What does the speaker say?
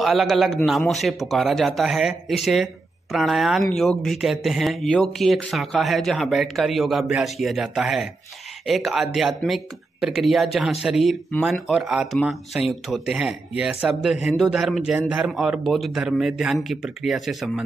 अलग अलग नामों से पुकारा जाता है। इसे प्राणायाम योग भी कहते हैं। योग की एक शाखा है जहां बैठकर योगाभ्यास किया जाता है। एक आध्यात्मिक प्रक्रिया जहां शरीर, मन और आत्मा संयुक्त होते हैं। यह शब्द हिंदू धर्म, जैन धर्म और बौद्ध धर्म में ध्यान की प्रक्रिया से संबंधित।